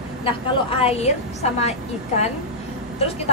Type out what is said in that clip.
Nah, kalau air sama ikan terus kita